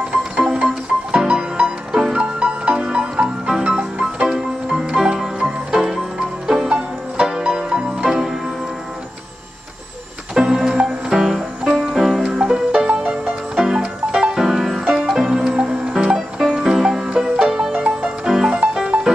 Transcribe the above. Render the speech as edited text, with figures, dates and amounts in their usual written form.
(no speech)